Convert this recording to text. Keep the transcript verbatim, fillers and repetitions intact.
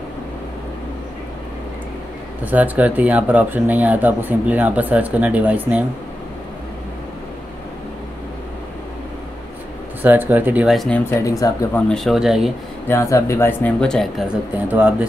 तो सर्च करते ही यहाँ पर ऑप्शन नहीं आया, तो आपको सिंपली यहाँ पर सर्च करना डिवाइस नेम। तो सर्च करते device name settings आपके फ़ोन में शो हो जाएगी, जहाँ से आप डिवाइस नेम को चेक कर सकते हैं। तो आप।